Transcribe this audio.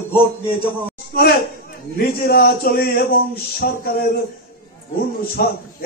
Vote নিয়ে যখন করে নিজেরা চলে এবং সরকারের।